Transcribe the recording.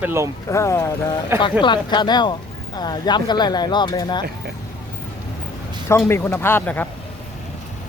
เป็นลม เออนะปักหลัก Channel ย้ำกันหลาย ๆ รอบเลยนะ ช่องมีคุณภาพนะครับ